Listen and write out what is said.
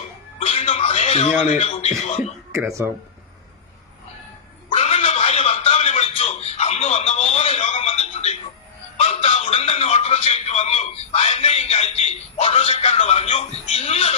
വീണ്ടും അതേ രോഗം ഇനിയാണ് തന്നെ കുട്ടിക്ക് വന്നു. രസം. ഉടൻ തന്നെ ഭാര്യ ഭർത്താവിനെ വിളിച്ചു, അന്ന് വന്ന പോലെ രോഗം വന്നിട്ടുണ്ട്. ഭർത്താവ് ഉടൻ തന്നെ ഓട്ടോറിക്ഷയ്ക്ക് വന്നു, ഭാര്യനെയും കയറ്റി ഓട്ടോറിക്ഷക്കാരോട് പറഞ്ഞു, ഇന്ന്.